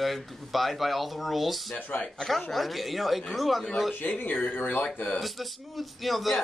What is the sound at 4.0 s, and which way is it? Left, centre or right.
Speech, left.